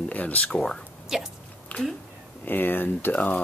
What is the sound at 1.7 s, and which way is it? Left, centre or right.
Cat, centre.